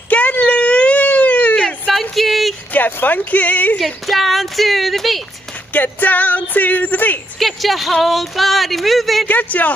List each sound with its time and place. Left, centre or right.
0.1 s a sound: left
1.9 s a sound: centre
2.7 s speech: left
3.8 s speech: centre
5.7 s speech: left
7.3 s speech: centre
9.3 s speech: left